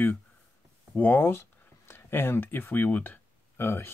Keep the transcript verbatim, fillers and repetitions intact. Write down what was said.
Walls, and if we would uh,